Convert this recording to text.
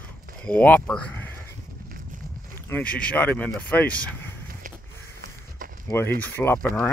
Whopper. I think she shot him in the face. Well, he's flopping around.